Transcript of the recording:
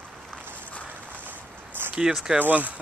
Киевская вон.